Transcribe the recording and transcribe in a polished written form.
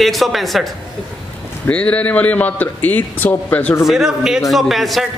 165 range रहने वाली है मात्र 165 रुपए, सिर्फ 165।